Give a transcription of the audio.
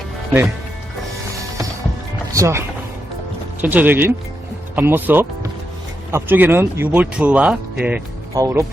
네. 자, 전체적인 앞모습, 앞쪽에는 U볼트와, 예, power off.